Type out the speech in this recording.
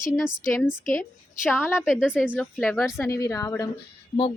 చిన్న స్టెమ్స్కే చాలా పెద్ద సైజులో ఫ్లవర్స్ అనేవి రావడం.